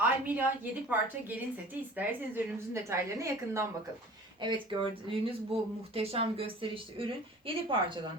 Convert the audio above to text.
Almila 7 parça gelin seti. İsterseniz ürünümüzün detaylarına yakından bakalım. Evet, gördüğünüz bu muhteşem gösterişli ürün 7 parçadan